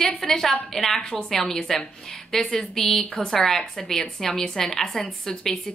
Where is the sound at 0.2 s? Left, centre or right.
Centre.